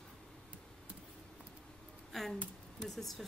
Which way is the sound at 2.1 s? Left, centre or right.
Centre.